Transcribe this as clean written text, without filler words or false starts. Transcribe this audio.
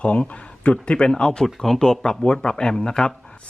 ของจุดที่เป็น output ของตัวปรับโวลต์ปรับแอมป์นะครับ